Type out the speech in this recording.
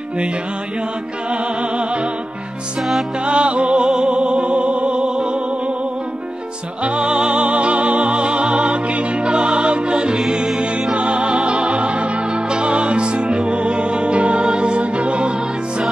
Nayayakap sa tao. Sa aking pagtalima, pagsunod sa